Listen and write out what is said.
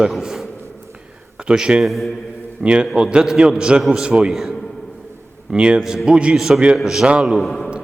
Grzechów. Kto się nie odetnie od grzechów swoich, nie wzbudzi sobie żalu.